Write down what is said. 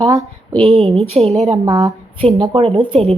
ఏమీ చేయలేరమ్మా, చిన్న కోడలు తెలివి.